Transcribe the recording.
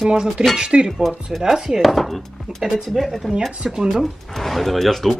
Можно 3-4 порции, да, съесть? Это тебе, это мне. Секунду. Давай, давай, я жду.